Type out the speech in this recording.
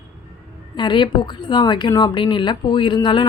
நிறைய பூக்கள் தான் வைக்கணும் அப்படின்னு இல்லை, பூ இருந்தாலும்.